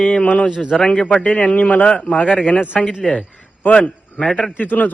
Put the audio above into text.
मनोज जरांगे पाटील यांनी मला माघार घेण्यास सांगितले आहे, पण मॅटर तिथूनच.